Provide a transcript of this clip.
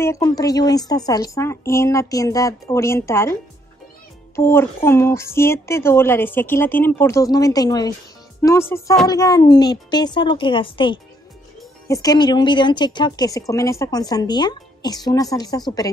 Ya compré yo esta salsa en la tienda oriental por como $7 y aquí la tienen por $2.99. No se salgan, me pesa lo que gasté. Es que miré un video en TikTok que se comen esta con sandía. Es una salsa súper.